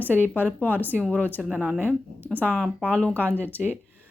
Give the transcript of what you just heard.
சரி, பருப்பும் அரிசியும் ஊற வச்சுருந்தேன் நான். பாலும் காஞ்சிருச்சு.